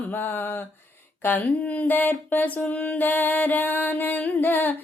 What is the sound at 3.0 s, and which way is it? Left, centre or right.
Music, left.